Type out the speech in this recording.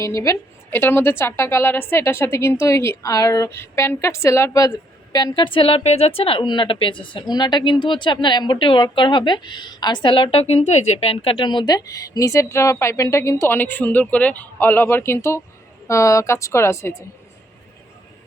নেবেন। এটার মধ্যে চারটা কালার আছে। এটার সাথে কিন্তু আর pan card seller পেয়ে যাচ্ছেন, আর উন্নাটা পেয়ে যাচ্ছেন। উন্নাটা কিন্তু হচ্ছে আপনার এমব্রয়ডারি ওয়ার্ক করা হবে, আর সেলারটাও কিন্তু এই যে প্যান কার্ডের মধ্যে নিচের পাইপেনটা কিন্তু অনেক সুন্দর করে অল ওভার কিন্তু কাজ করা আছে এই যে।